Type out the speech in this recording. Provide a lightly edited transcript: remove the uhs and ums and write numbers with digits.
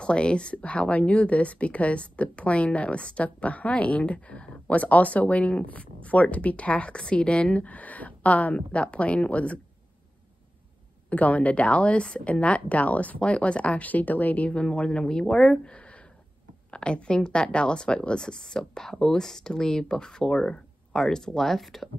place. How I knew this, because the plane that was stuck behind was also waiting for it to be taxied in. That plane was going to Dallas, and that Dallas flight was actually delayed even more than we were. I think that Dallas flight was supposed to leave before ours left.